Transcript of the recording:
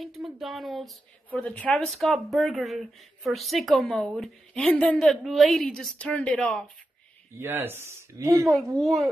To McDonald's for the Travis Scott burger for Sicko Mode, and then the lady just turned it off. Yes. I'm like, what?